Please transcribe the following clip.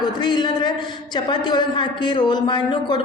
ಆಗುತ್ತೆ. ಇಲ್ಲಾಂದ್ರೆ ಚಪಾತಿ ಒಳಗೆ ಹಾಕಿ ರೋಲ್ ಮಾಡಿನೂ.